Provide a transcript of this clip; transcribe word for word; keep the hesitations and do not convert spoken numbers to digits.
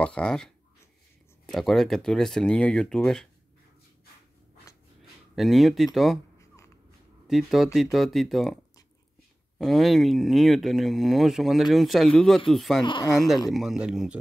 Trabajar. Acuérdate que tú eres el niño youtuber. El niño Tito. Tito, Tito, Tito. Ay, mi niño tan hermoso. Mándale un saludo a tus fans. Ándale, mándale un saludo.